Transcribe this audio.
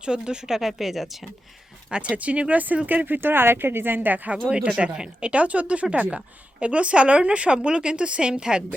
1400 টাকায় পেয়ে যাচ্ছেন। আচ্ছা, চিনিগুড়া সিল্কের ভিতর আরেকটা ডিজাইন দেখাবো, এটা দেখেন, এটাও 1400 টাকা। এগুলো স্যালোয়ার সবগুলো কিন্তু সেম থাকবে।